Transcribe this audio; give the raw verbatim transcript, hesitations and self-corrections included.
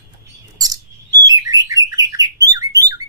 (no speech)